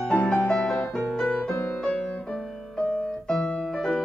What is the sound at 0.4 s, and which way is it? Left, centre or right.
Music, centre.